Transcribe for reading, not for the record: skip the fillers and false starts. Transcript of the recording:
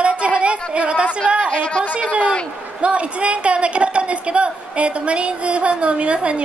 田千穂です。私は、今シーズンの1年間だけだったんですけど、マリーンズファンの皆さんに。